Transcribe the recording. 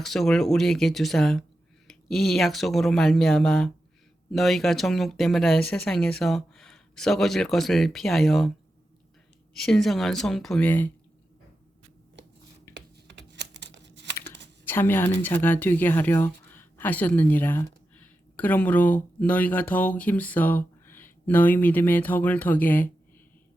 약속을 우리에게 주사 이 약속으로 말미암아 너희가 정욕 때문에 세상에서 썩어질 것을 피하여 신성한 성품에 참여하는 자가 되게 하려 하셨느니라. 그러므로 너희가 더욱 힘써 너희 믿음의 덕을 덕에.